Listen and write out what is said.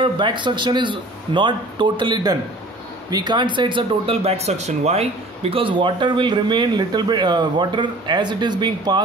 Backsuction is not totally done. We can't say it's a total back suction. Why? Because water will remain little bit, water as it is being passed.